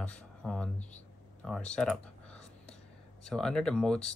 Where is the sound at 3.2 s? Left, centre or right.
Centre.